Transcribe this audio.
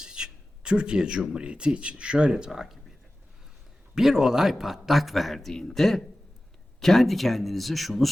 İçin, Türkiye Cumhuriyeti için şöyle takip edin. Bir olay patlak verdiğinde kendi kendinize şunu